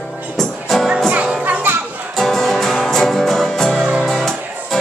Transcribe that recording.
Come, Daddy, come, Daddy.